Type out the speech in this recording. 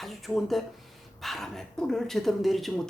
아주 좋은데 바람에 뿌리를 제대로 내리지 못.